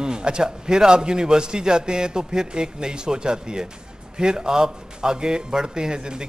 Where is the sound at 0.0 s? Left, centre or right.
Right.